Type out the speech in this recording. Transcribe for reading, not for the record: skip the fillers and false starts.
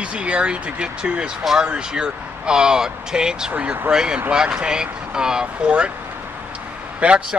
Easy area to get to as far as your tanks for your gray and black tank for it. Backside.